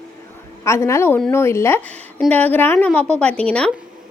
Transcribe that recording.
அதனால் ஒன்றும் இல்லை. இந்த கிரகணம் அப்போ பார்த்தீங்கன்னா.